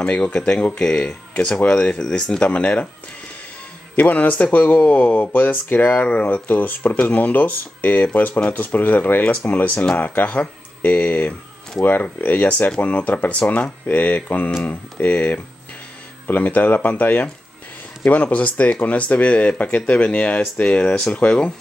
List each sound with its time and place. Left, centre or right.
0.0 s speech: left
2.5 s speech: left
3.9 s speech: left
16.3 s speech: left